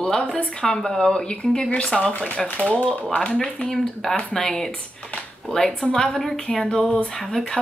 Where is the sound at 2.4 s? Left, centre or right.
Centre.